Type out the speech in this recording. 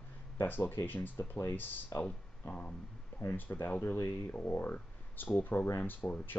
Best locations to place homes for the elderly or school programs for children.